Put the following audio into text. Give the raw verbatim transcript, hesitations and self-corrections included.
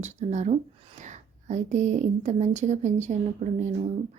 పెంచుతున్నారు. అయితే ఇంత మంచిగా పెంచినప్పుడు నేను.